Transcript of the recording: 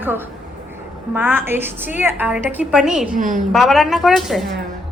দেখো মা এসছি, আর এটা কি পনির? বাবা রান্না করেছে?